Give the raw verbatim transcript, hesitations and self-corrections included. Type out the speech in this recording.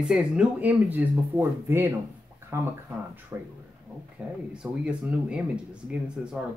It says new images before Venom Comic-Con trailer. Okay, so we get some new images. Let's get into this article.